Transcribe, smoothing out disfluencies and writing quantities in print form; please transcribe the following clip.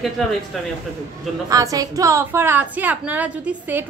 ক্ষেত্রে আরো এক্সট্রা আমি আপনাদের জন্য। আচ্ছা, একটু অফার আছে, আপনারা যদি সেট